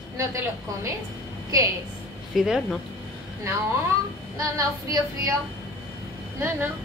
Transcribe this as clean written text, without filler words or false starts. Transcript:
¿No te los comes? ¿Qué es? Fideos no. No, no, no, frío, frío. No, no.